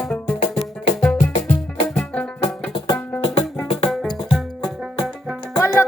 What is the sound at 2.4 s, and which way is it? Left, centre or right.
Music, left.